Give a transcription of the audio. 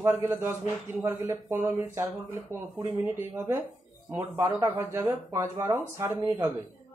ঘর গেলে 10 মিনিট, 3 ঘর গেলে 15 মিনিট, 4 ঘর গেলে 20 মিনিট, এইভাবে মোট 12টা ঘর যাবে, 5 12 60 মিনিট হবে।